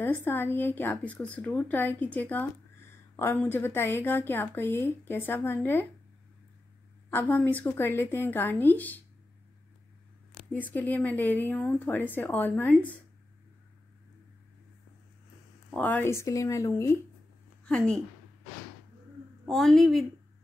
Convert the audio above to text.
आ रही है कि आप इसको ज़रूर ट्राई कीजिएगा और मुझे बताइएगा कि आपका ये कैसा बन रहा है। अब हम इसको कर लेते हैं गार्निश, जिसके लिए मैं ले रही हूँ थोड़े से आलमंड्स और इसके लिए मैं लूँगी हनी। Only with.